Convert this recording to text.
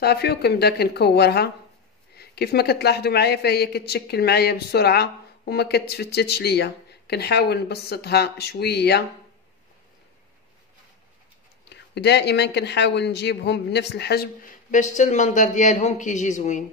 صافي وكنبدا كنكورها. كيف ما كتلاحظوا معايا فهي كتشكل معايا بسرعة وما كتفتتش ليا. كنحاول نبسطها شوية، ودائما كنحاول نجيبهم بنفس الحجم باش حتى المنظر ديالهم كيجي زوين.